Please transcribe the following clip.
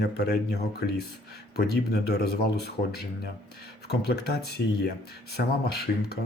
Переднього коліс, подібне до розвалу-сходження. В комплектації є сама машинка.